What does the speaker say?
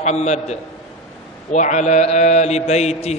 محمد وعلى آل بيته.